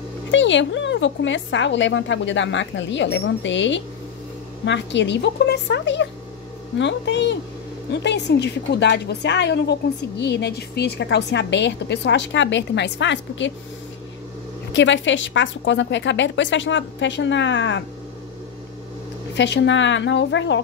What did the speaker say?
Não tem erro, não. Vou começar, vou levantar a agulha da máquina ali, ó. Levantei, marquei ali e vou começar ali. Não tem, assim, dificuldade você, ah, eu não vou conseguir, né? É difícil com a calcinha aberta. O pessoal acha que a aberta é mais fácil, porque vai fechar, passa o cos na cueca aberta, depois fecha na overlock.